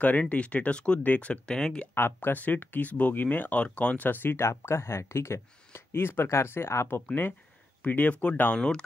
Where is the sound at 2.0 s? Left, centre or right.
Left.